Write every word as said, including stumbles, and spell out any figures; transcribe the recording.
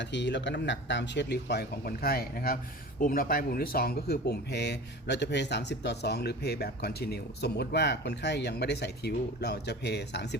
ที แล้วก็น้ำหนักตาม chest recoil ของคนไข้นะครับ ปุ่มต่อไปปุ่มที่ สอง ก็คือปุ่ม play เราจะ play สามสิบ ต่อ สอง หรือ play แบบ continue สมมุติว่าคนไข้ยังไม่ได้ใส่ tube เราจะ play สามสิบ